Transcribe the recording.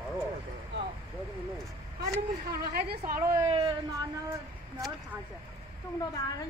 哦。还那么长了，还得上了那个长去，这么着吧。